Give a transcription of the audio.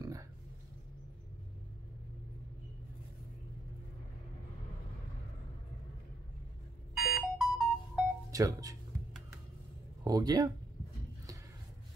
चलो जी, हो गया।